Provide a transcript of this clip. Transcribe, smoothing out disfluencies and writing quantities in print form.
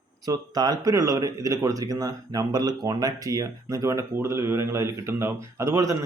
So താല്പര്യമുള്ളവർ ഇതിൽ കൊടുത്തിരിക്കുന്ന നമ്പറിൽ കോൺടാക്ട് ചെയ്യുക. നിങ്ങൾക്ക് വേണ്ട കൂടുതൽ വിവരങ്ങൾ അതിൽ കിട്ടുന്നുണ്ടാവും. അതുപോലെ തന്നെ.